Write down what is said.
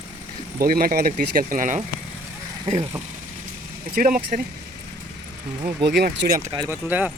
భోగి మంట వద్దకు తీసుకెళ్తున్నాను. చూడమ్మ ఒకసారి. అమ్మో, భోగి మంట చూడు ఎంత కాలిపోతుందా.